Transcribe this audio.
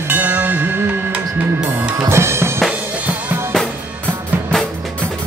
Down, he makes me want to.